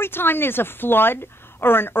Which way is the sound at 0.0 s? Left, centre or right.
Left.